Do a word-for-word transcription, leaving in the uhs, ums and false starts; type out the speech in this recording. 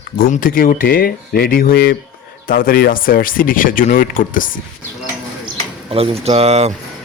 ঘুম থেকে উঠে রেডি হয়ে তাড়াতাড়ি রাস্তায় আসছি, রিক্সার জন্য ওয়েট করতেছি। ওয়ালাইকুম আসসালাম।